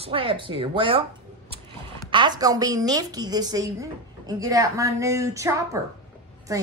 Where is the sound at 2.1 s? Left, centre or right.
Centre.